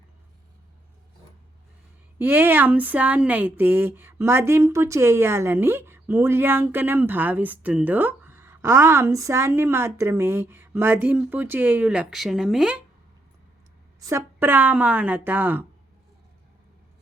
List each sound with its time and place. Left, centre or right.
2.1 s speech: centre
14.0 s speech: centre